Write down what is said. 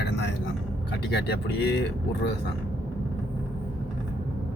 இடம் தான் இதெல்லாம். கட்டி கட்டி அப்படியே விட்றது தான்.